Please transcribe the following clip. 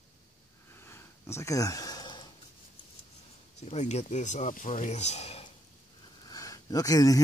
It's like a, see if I can get this up for you. Look in here.